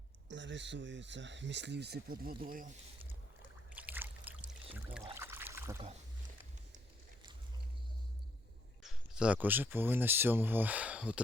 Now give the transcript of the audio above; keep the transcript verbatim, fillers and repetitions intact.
Нарисуються мисливці під водою. Все, давай, пока. Так, уже половина сьомого утра.